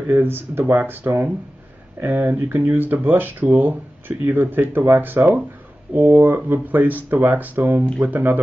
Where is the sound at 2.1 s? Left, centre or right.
Right.